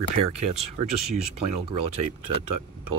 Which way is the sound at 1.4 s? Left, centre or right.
Right.